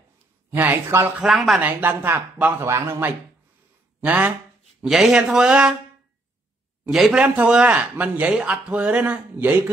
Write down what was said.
ហើយស្គាល់ខ្លាំងបានឯងដឹងថាបងស្វាងនឹងម៉េចណានិយាយហ៊ានធ្វើនិយាយព្រាមធ្វើមិននិយាយអត់ធ្វើទេណានិយាយគឺ។